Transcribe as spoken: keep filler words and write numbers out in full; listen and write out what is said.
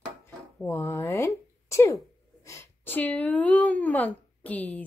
One, two. Two monkeys.